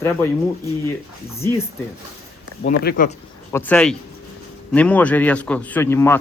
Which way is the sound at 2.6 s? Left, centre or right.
Left.